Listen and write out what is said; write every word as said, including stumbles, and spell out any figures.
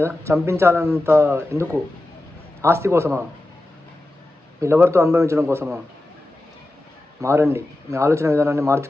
చంపించాలంత ఎందుకు? ఆస్తి కోసమా? మీ లవర్తో అనుభవించడం కోసమా? మారండి, మీ ఆలోచన విధానాన్ని మార్చు.